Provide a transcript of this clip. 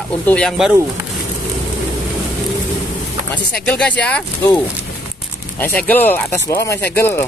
untuk yang baru. Masih segel guys ya. Tuh. Masih segel, atas bawah masih segel.